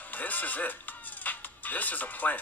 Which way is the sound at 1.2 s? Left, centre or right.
Left.